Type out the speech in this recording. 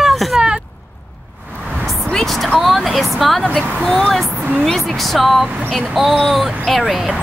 Salesman! Switched On is one of the coolest music shop in all area.